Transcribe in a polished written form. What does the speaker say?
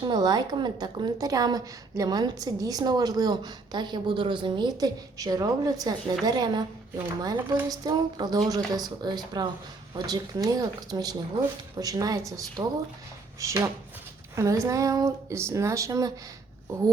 Лайками та коментарями. Для мене це дійсно важливо. Так я буду розуміти, що роблю це не даремно, і у мене буде стимул продовжувати свою справу. Отже, книга "Космічний голуб" починається з того, що ми знаємо з нашими.